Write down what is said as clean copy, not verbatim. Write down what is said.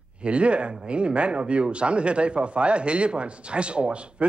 Helge er en renlig mand, og vi er jo samlet her i dag for at fejre Helge på hans 60 års.